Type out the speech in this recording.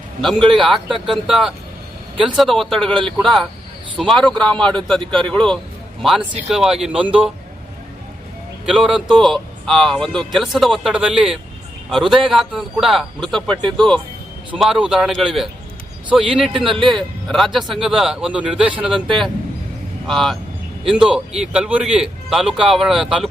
ನಮ್ಗಳಿಗೆ ಆಗ್ತಕ್ಕಂಥ ಕೆಲಸದ ಒತ್ತಡಗಳಲ್ಲಿ ಕೂಡ ಸುಮಾರು ಗ್ರಾಮ ಆಡಳಿತಾಧಿಕಾರಿಗಳು ಮಾನಸಿಕವಾಗಿ ನೊಂದು, ಕೆಲವರಂತೂ ಆ ಒಂದು ಕೆಲಸದ ಒತ್ತಡದಲ್ಲಿ ಹೃದಯಘಾತ ಕೂಡ ಮೃತಪಟ್ಟಿದ್ದು ಸುಮಾರು ಉದಾಹರಣೆಗಳಿವೆ. ಸೊ ಈ ನಿಟ್ಟಿನಲ್ಲಿ ರಾಜ್ಯ ಸಂಘದ ಒಂದು ನಿರ್ದೇಶನದಂತೆ ಇಂದು ಈ ಕಲಬುರಗಿ ತಾಲೂಕಾ.